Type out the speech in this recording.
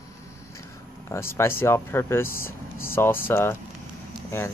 Spicy all-purpose salsa and